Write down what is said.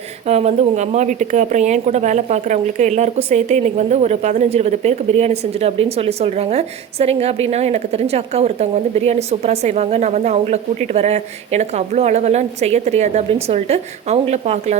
வந்து உங்கள் அம்மா வீட்டுக்கு அப்புறம் என் கூட வேலை பார்க்குறவங்களுக்கு எல்லாருக்கும் சேர்த்து இன்றைக்கி வந்து ஒரு 15-20 பேருக்கு பிரியாணி செஞ்சுடு அப்படின்னு சொல்லி சொல்கிறாங்க. சரிங்க அப்படின்னா எனக்கு தெரிஞ்ச அக்கா ஒருத்தவங்க வந்து பிரியாணி சூப்பராக செய்வாங்க, நான் வந்து அவங்கள கூட்டிகிட்டு வரேன், எனக்கு அவ்வளோ அளவெல்லாம் செய்ய தெரியாது அப்படின்னு சொல்லிட்டு அவங்கள பார்க்கலாம்.